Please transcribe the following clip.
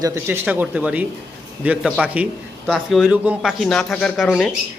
যাতে চেষ্টা করতে পারি দু একটা পাখি। তো আজকে ওইরকম পাখি না থাকার কারণে।